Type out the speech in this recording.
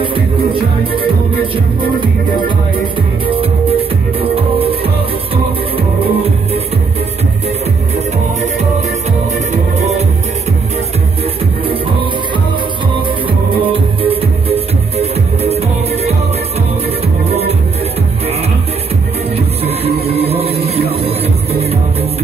(no speech)